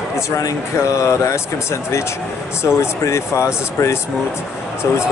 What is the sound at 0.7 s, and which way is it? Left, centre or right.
Speech, left.